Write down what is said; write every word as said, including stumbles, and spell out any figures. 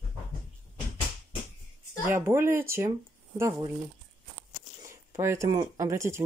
Я более чем довольна. Поэтому обратите